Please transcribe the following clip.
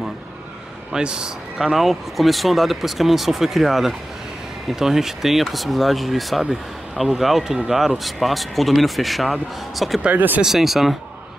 Mano. Mas o canal começou a andar depois que a mansão foi criada. Então a gente tem a possibilidade de, sabe, alugar outro lugar, outro espaço, condomínio fechado. Só que perde essa essência, né?